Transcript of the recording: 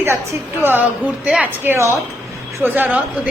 যাচ্ছি একটু ঘুরতে, আজকে রথ, সোজা রথ। তো।